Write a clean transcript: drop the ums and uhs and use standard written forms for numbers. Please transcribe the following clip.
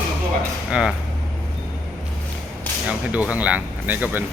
เออ เอาให้ดูข้างหลัง อันนี้ก็เป็น